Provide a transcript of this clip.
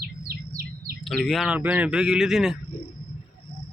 એટલે વિયાણા બેને ભેગી લીધી ને.